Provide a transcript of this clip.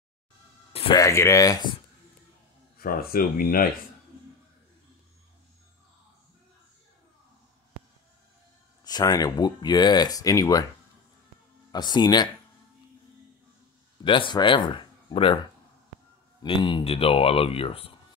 Faggot ass. Trying to still be nice. China whoop your ass. Anyway, I seen that. That's forever. Whatever. Ninja though, I love yours.